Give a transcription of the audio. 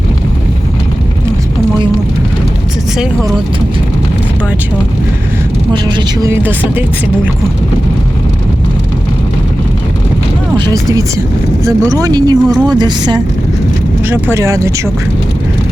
Ось, по-моєму, це цей город тут бачила. Може, вже чоловік досадив цибульку. Ну, вже ось дивіться, заборонені городи, все, вже порядочок.